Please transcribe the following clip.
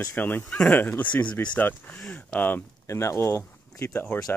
Filming. It seems to be stuck. And that will keep that horse out.